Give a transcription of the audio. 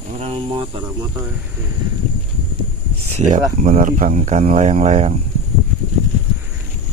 Orang motor, motor. Siap menerbangkan layang-layang.